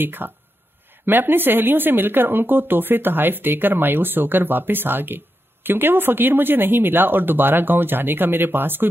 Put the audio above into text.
देखा। मैं अपनी सहेलियों से मिलकर उनको तोहफे तहाइफ देकर मायूस होकर वापस आ गई, क्योंकि वो फ़कीर मुझे नहीं मिला और दोबारा गांव जाने का मेरे पास कोई।